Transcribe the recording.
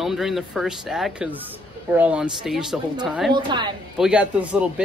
During the first act, because we're all on stage the whole time. The whole time. But we got those little bits.